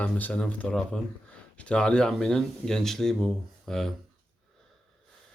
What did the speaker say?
Senin fotoğrafın. İşte Ali amminin gençliği bu. He.